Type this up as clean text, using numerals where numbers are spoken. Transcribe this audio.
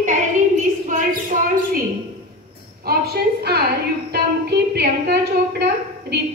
पहली miss world कौन सी? Options are Yukta Mukhi, Priyanka Chopra, Rita.